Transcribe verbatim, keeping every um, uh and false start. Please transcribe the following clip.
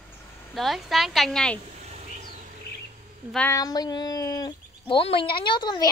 Đấy, ra cái cành này. Và mình, bố mình đã nhốt con vẹt.